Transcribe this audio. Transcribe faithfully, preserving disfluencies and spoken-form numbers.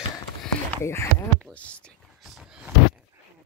They have the stickers.